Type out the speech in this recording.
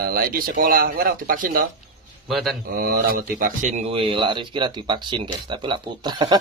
Lah iki sekolah kowe ora divaksin to? Mboten. Oh, ora divaksin kuwi. Lak Rizky ora divaksin, guys, tapi lak Putra.